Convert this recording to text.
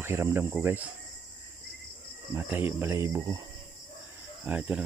Pakiramdam ko, guys. Matahi ang balahibo ko. Ito na.